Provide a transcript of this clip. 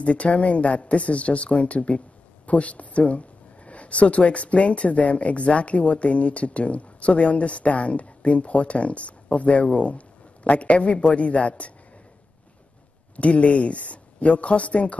Determined that this is just going to be pushed through. So to explain to them exactly what they need to do so they understand the importance of their role. Like everybody that delays, you're costing.